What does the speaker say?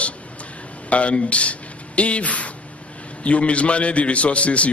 And if you mismanage the resources,